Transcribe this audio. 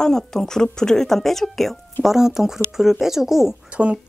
말아놨던 그루프를 일단 빼줄게요. 말아놨던 그루프를 빼주고 저는